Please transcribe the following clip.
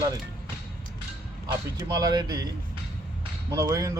మల్లారెడ్డి, ఆ పిచ్చి మల్లారెడ్డి మన పోయిండు.